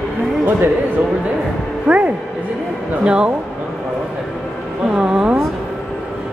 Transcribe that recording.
Oh, there is over there. Where? Isn't it? No. No. Oh, okay. Aww.